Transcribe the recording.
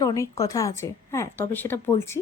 অনেক কথা আছে, হ্যাঁ, তবে সেটা বলছি।